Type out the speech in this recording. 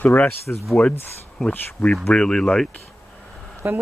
The rest is woods, which we really like.